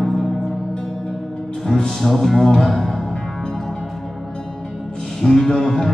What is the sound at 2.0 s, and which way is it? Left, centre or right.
Music, centre.